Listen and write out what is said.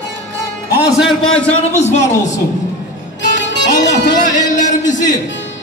Azərbaycanımız var olsun. Allah Teala ellərimizi.